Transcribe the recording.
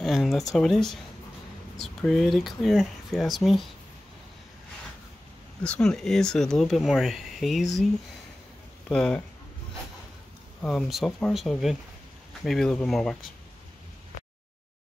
And that's how it is. It's pretty clear if you ask me. This one is a little bit more hazy, but so far so good. Maybe a little bit more wax.